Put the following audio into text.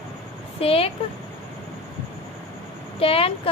Sec tan।